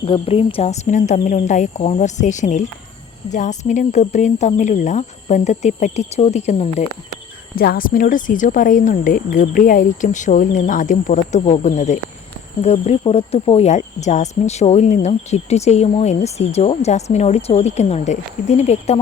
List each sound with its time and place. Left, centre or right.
0.0 s speech: left
7.5 s speech: left